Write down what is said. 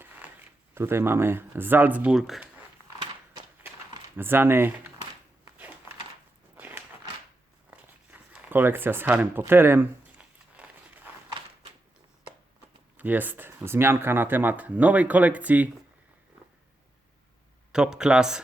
Tutaj mamy Salzburg, Zany. Kolekcja z Harrym Potterem. Jest wzmianka na temat nowej kolekcji Top Class.